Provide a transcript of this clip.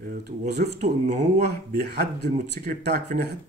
وظيفته ان هو بيحدد الموتوسيكل بتاعك فين حتة.